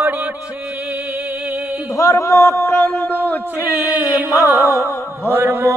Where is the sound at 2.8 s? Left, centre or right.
Left.